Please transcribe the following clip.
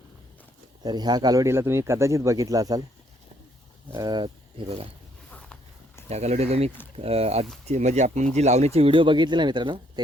तर ह्या कालवडीला तुम्ही कदाचित बघितलं असाल. हे बघा, ह्या कालवडीला तुम्ही आज म्हणजे आपण जी लावणीची व्हिडिओ बघितली ना मित्रांनो.